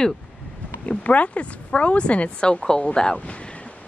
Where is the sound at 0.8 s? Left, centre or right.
Left; by 2.9 s centre.